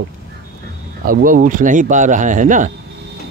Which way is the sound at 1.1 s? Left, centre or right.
Right.